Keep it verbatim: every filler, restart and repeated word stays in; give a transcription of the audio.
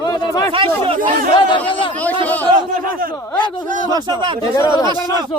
দশ হাজার, পাঁচশো।